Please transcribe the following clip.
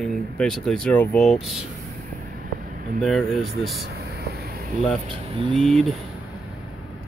Basically 0 volts. And there is this left lead.